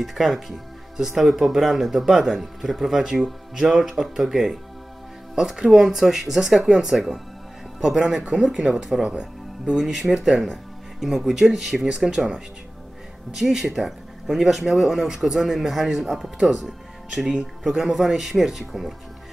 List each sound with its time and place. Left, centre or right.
0.0 s speech: centre
9.1 s music: centre
9.8 s speech: centre
13.3 s speech: centre